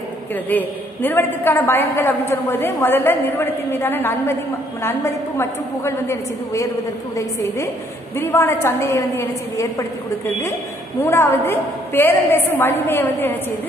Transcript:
இருக்கிறது. நிறுவனத்திற்கான பயன்கள் அப்படின்னு சொல்லும்போது முதல்ல நிறுவனத்தின் மீதான நன்மதிப்பு மற்றும் புகழ் வந்து என்ன செய்து உயர்வதற்கு உதவி செய்து விரிவான சந்தையை வந்து என்ன செய்து ஏற்படுத்தி கொடுக்கிறது. மூணாவது பேரம் பேசும் வலிமையை வந்து என்ன செய்து.